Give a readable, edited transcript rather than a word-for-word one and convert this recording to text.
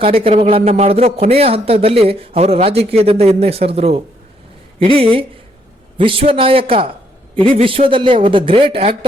ಕಾರ್ಯಕ್ರಮಗಳನ್ನು ಮಾಡಿದ್ರು. ಕೊನೆಯ ಹಂತದಲ್ಲಿ ಅವರು ರಾಜಕೀಯದಿಂದ ಹಿಂದೆ ಸರಿದ್ರು. ಇಡೀ ವಿಶ್ವನಾಯಕ, ಇಡೀ ವಿಶ್ವದಲ್ಲೇ ಒಂದು ಗ್ರೇಟ್ ಆಕ್ಟರ್.